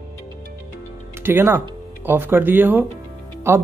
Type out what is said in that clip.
ठीक है ना, ऑफ कर दिए हो। अब।